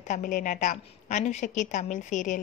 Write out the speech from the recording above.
తమిళేనట. అనుషకి Tamil serial.